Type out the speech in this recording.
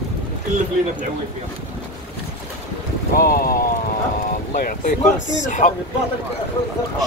كلف لينا بالعويفيه. الله يعطيكم الصحة.